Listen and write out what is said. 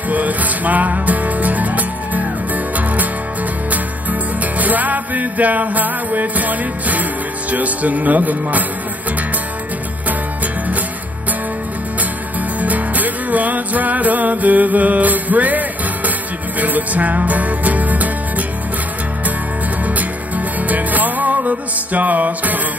But smile. Driving down Highway 22, it's just another mile. River runs right under the bridge in the middle of town. And all of the stars come.